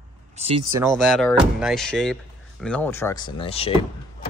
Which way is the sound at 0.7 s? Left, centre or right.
Centre.